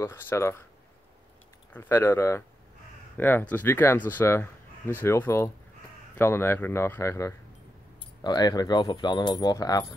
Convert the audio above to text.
Gezellig. En verder, ja, het is weekend, dus niet zo heel veel plannen eigenlijk nog. Eigenlijk. Nou, eigenlijk wel veel plannen, want morgenavond.